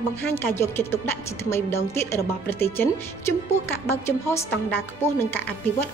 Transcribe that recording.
បង្ហាញការយកចិត្តទុកដាក់ជាថ្មីម្ដងទៀតរបស់ប្រទេសចិនចំពោះការបើកចំហស្តង់ដារខ្ពស់និងការអភិវឌ្ឍ។